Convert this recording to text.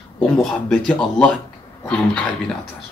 O muhabbeti Allah kulun kalbine atar.